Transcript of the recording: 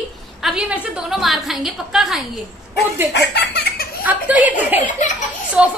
अब ये मेरे से दोनों मार खाएंगे, पक्का खाएंगे। ओ देखो, अब तो ये गए सोफा।